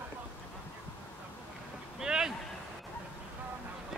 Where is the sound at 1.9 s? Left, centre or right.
Centre.